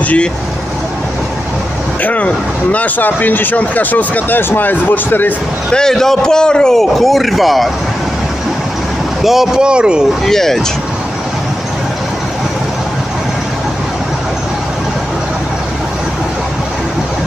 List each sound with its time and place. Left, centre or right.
2.0 s speech: left
5.7 s a man's voice: centre
9.2 s speech: centre
10.2 s a man's voice: centre